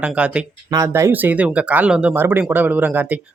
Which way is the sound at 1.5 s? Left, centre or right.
Right.